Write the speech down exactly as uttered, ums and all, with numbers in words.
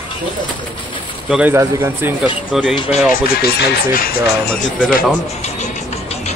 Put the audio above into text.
तो guys, as you can see, इनका store यहीं पे है, ऑपोजिट इस्माइल सेठ मस्जिद, फ्रेजर टाउन।